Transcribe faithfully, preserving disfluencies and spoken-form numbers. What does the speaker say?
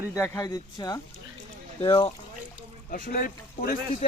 দেখাই দিচ্ছে না। তো আসলে এই পরিস্থিতি।